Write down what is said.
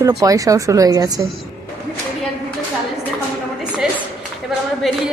পয়সা উসুল হয়ে গেছে। চ্যালেঞ্জ দেখা মোটামুটি শেষ, এবার আমরা বেরিয়ে।